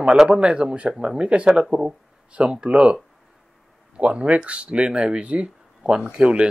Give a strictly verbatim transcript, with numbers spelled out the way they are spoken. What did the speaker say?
मला पण नाही जमू शकणार, मी कशाला करू? संपलं. Convex लेन्सऐवजी concave lens.